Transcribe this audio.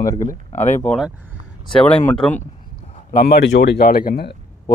வந்திருக்குது. அதே போல் செவலை மற்றும் லம்பாடி ஜோடி காளைக்கன்று.